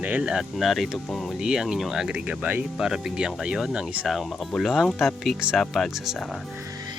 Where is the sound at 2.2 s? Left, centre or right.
Right.